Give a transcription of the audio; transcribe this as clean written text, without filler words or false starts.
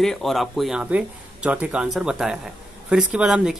और आपको यहाँ पे चौथे का आंसर बताया है। फिर इसके बाद हम देखें।